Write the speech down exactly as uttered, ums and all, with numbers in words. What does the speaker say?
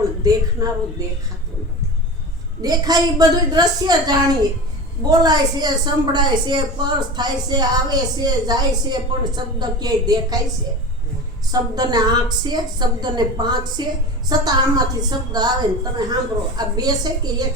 દેખનારો દેખાતો નથી. દેખાય એ બધું દ્રશ્ય જાણીએ, બોલાય છે, સંભળાય છે, સ્પર્શ થાય છે, આવે છે, જાય છે, પણ શબ્દ ક્યાંય દેખાય છે? શબ્દને આંખ છે, શબ્દને પાંખ છે, છતાં આમાંથી શબ્દ આવે ને તમે સાંભળો. આ બે છે કે એક?